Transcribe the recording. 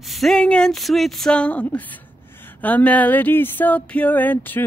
Singing sweet songs, a melody so pure and true.